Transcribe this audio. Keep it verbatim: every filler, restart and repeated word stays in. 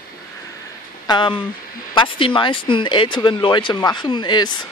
Ähm, was die meisten älteren Leute machen, ist,